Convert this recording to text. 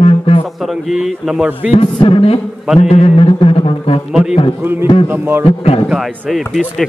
सप्तरङ्गी number 20 भने मरिम गुल्मीको number 21 है, 20।